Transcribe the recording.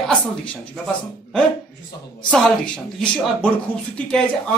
اصل ڈِکشن چھُ مےٚ باسان، سہل ڈِکشن۔ تہٕ یہِ چھُ اکھ بٔڑ خوٗبصوٗرتی، کیازِ۔